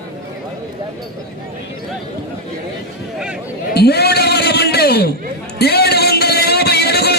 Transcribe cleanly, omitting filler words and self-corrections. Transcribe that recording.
మూడవ రౌండ్ 750 అడుగుల.